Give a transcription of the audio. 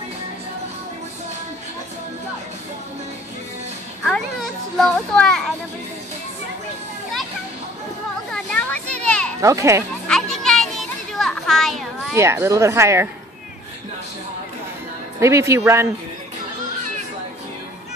I want to do it slow so I end up in the. Hold on, that wasn't it. Okay. I think I need to do it higher, right? Yeah, a little bit higher. Maybe if you run.